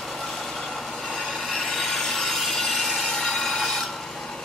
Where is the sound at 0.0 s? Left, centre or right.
Centre.